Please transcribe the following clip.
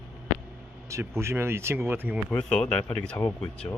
지금 보시면 이 친구 같은 경우는 벌써 날파리 이렇게 잡아먹고 있죠.